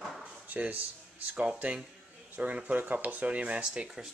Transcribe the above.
which is sculpting. So we're going to put a couple sodium acetate crystals.